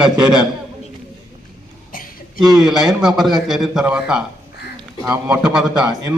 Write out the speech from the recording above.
చేరాను. ఈ లయన్ మెంబర్గా చేరిన తర్వాత మొట్టమొదట.